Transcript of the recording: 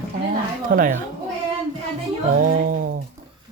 เท่าไหร่อ่ะ อ๋อ